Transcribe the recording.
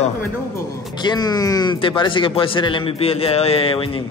Comentó un poco. ¿Quién te parece que puede ser el MVP del día de hoy de Winding?